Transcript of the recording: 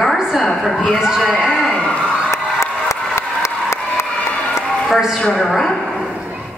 Garza from PSJA. First runner-up.